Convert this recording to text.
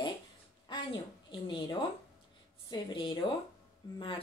Año, enero, febrero, marzo.